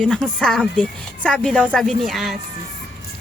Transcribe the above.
Yun ang sabi. Sabi daw, sabi ni Asis.